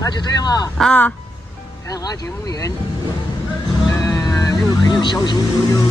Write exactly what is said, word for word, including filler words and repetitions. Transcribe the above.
那就这样啊。啊。看阿节目员，呃，又很有孝心，又。